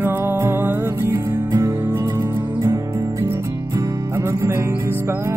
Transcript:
Awe of you. I'm amazed by.